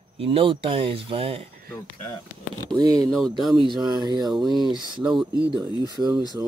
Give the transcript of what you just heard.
You know things, man. No cap. We ain't no dummies around here. We ain't slow either. You feel me? So.